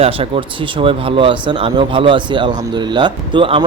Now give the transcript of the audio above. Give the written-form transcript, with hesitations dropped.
আশা করছি সবাই ভালো আছেন, আমিও ভালো আছি আলহামদুলিল্লাহ। তো আমরা